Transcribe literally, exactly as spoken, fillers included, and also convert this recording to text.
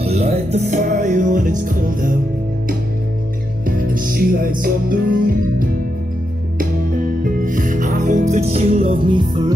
Light the fire when it's cold out, and she lights up the room. I hope that you love me forever.